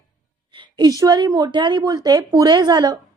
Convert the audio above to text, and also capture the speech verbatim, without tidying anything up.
ईश्वरी मोठ्याने बोलते, पुरे झालं.